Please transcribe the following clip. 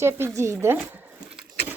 Ще підійде.